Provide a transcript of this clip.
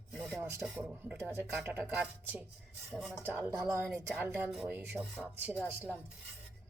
লোটে মাছটা করবো। লোটে মাছের কাঁটাটা কাটছি, এখনও চাল ঢালা হয়নি, চাল ঢালবো, এইসব কাজ সেরে আসলাম।